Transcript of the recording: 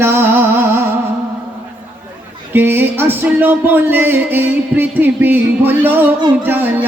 কে আসলো বলে এই পৃথিবী হলো উজালা।